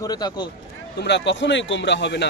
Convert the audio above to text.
ধরে থাকো, তোমরা কখনোই গোমরা হবে না।